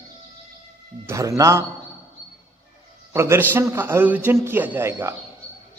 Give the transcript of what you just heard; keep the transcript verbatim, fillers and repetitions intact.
धरना प्रदर्शन का आयोजन किया जाएगा।